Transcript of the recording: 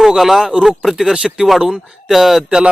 रोगाला रोगप्रतिकार शक्ती वाढवून त्याला.